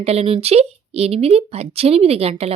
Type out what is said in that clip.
గంటల నుంచి 8:18 గంటల.